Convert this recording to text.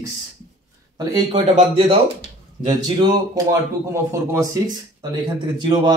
তাহলে এই কয়টা বাদ দিয়ে দাও, যে 0, 2, 4, 6। তাহলে এখান থেকে 0 বাদ।